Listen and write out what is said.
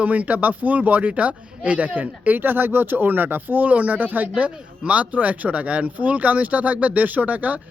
জমিনটা বা ফুল বডিটা এই দেখেন, এইটা থাকবে হচ্ছে ওড়নাটা, ফুল ওড়নাটা থাকবে মাত্র 100 টাকা। অ্যান্ড ফুল কামিজটা থাকবে 150 টাকা।